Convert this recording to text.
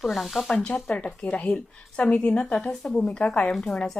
75% राहील. समितीनं तटस्थ भूमिका कायम ठेवण्याचा.